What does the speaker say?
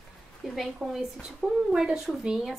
E vem com esse tipo um guarda-chuvinha.